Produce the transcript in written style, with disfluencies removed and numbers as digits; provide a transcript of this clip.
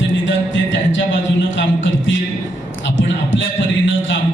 निदान ते त्यांच्या बाजूनं काम करतील, आपण आपल्या परीनं काम.